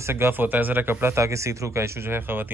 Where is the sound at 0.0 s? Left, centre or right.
Right.